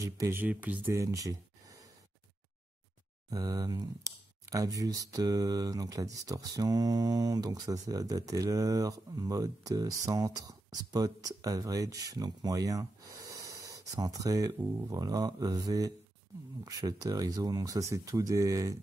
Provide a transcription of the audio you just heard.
JPG plus DNG. Ajuste donc la distorsion, donc ça c'est la date et l'heure, mode, centre, spot, average, donc moyen, centré ou voilà, EV, donc shutter, ISO, donc ça c'est tout des